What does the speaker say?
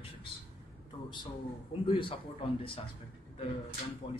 Elections. So whom do you support on this aspect, the gun policy?